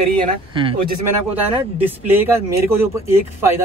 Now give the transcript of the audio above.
करी है ना, वो जैसे मैंने आपको बताया ना डिस्प्ले का, मेरे को जो एक फायदा।